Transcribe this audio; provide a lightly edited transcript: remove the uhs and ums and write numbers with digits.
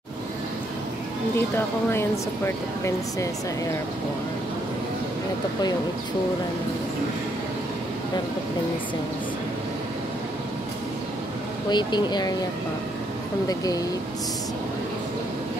Dito ako ngayon sa Puerto Princesa Airport. Ito po yung itsura ng Puerto Princesa. Waiting area pa from the gates.